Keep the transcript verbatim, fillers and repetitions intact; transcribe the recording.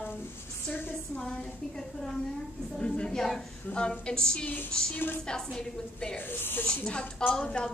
Um, circus one, I think I put on there. Is that on there? Yeah. Um, and she, she was fascinated with bears, so she talked all about